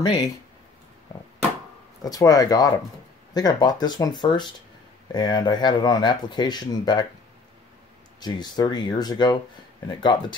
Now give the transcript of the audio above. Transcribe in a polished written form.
Me, that's why I got them. I think I bought this one first, and I had it on an application back, geez, 30 years ago, and it got the